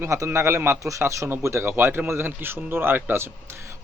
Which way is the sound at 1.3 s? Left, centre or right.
Right.